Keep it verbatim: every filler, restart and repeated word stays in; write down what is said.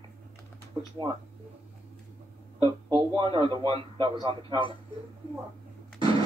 Which one? The full one or the one that was on the counter?